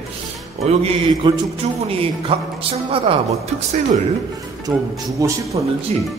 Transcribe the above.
여기 건축주분이 각 층마다 뭐 특색을 좀 주고 싶었는지.